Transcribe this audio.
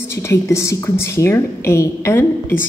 To take the sequence here, AN is